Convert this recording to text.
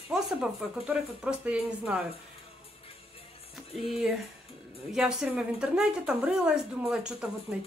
Способов, которых вот просто я не знаю. И я все время в интернете там рылась, думала, что-то вот найти.